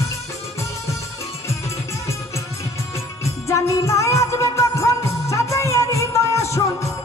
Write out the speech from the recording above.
জানি না আসবে কখন সাজাইয়া হৃদয় আসন।